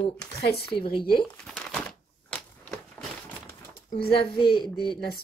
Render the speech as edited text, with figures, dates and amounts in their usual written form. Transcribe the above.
Au 13 février. Vous avez